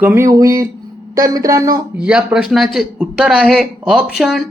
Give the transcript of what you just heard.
कमी होईल? तर मित्रांनो, या प्रश्नाचे उत्तर आहे ऑप्शन.